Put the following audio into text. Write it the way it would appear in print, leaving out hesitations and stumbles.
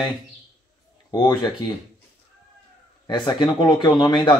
Hoje aqui. Essa aqui não coloquei o nome ainda.